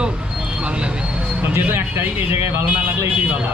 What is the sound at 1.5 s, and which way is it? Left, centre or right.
Speech, right.